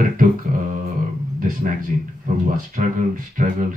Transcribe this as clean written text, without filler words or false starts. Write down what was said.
Took this magazine. Prabhupada struggled, struggled,